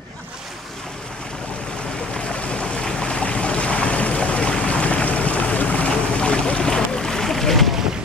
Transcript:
(no speech)